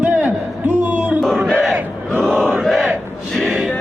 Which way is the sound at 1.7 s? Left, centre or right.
Right.